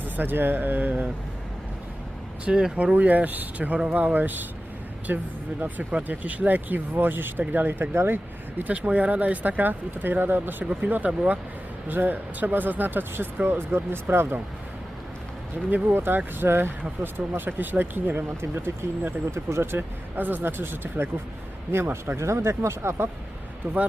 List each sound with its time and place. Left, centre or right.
0.0 s speech: right
2.4 s speech: centre; by 8.7 s right
8.7 s speech: right
15.7 s speech: right
20.1 s speech: right
22.2 s speech: right